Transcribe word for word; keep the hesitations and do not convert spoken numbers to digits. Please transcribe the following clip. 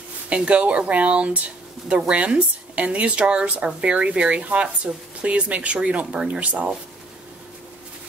and go around the rims. And these jars are very, very hot, so please make sure you don't burn yourself.